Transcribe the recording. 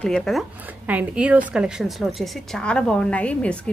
Clear కదా. And ఈ రోజు కలెక్షన్స్లో వచ్చేసి చాలా బాగున్నాయి. మీరు స్కిప్